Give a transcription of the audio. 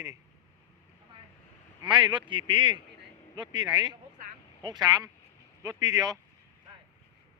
นี่ ไม่รถกี่ปี รถปีไหน 63 63 รถปีเดียว ได้